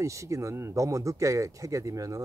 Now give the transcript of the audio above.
시기는 너무 늦게 캐게 되면은.